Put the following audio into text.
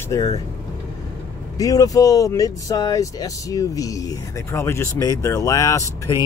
Their beautiful mid-sized SUV. They probably just made their last payment.